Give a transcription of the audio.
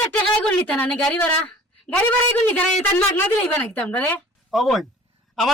টেকা এগুন নিতা না নি, গাড়ি ভাড়া? গাড়ি ভাড়া এগুন নিতা না নি, তান মাগনা দিলাইবা নাকি আমরারে? ও বইন, আমার